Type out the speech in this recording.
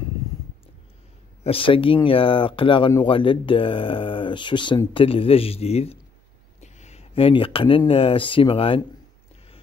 Ass-agi aql-aɣ nuɣal-d s usentel d ajdid, ayen yeqqnen s imɣan.